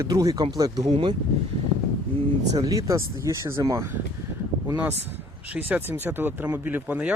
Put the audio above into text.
Другий комплект гуми. Це літо, є ще зима. У нас 60-70 електромобілів по наявності.